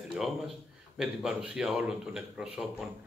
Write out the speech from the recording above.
Μας, με την παρουσία όλων των εκπροσώπων.